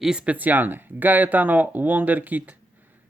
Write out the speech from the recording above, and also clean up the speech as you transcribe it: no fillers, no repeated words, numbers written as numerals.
I specjalny Gaetano Wonderkid.